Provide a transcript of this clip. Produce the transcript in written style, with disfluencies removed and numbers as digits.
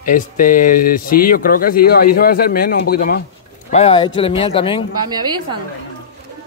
Sí, yo creo que sí, ahí se va a hacer menos, un poquito más. Vaya, échale miel también. Va, me avisan.